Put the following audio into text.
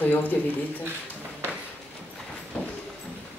Koji ovdje vidite.